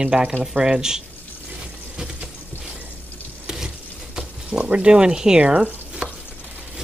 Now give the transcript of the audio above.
Back in the fridge. What we're doing here